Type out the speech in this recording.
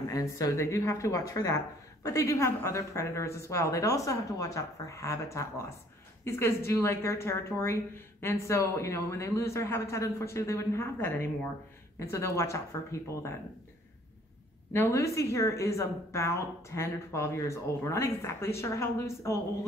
And so they do have to watch for that, but they do have other predators as well. They'd also have to watch out for habitat loss. These guys do like their territory. And so, you know, when they lose their habitat, unfortunately, they wouldn't have that anymore. And so they'll watch out for people then. Now, Lucy here is about 10 or 12 years old. We're not exactly sure how old